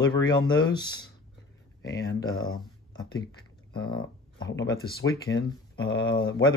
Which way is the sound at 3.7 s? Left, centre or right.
Left.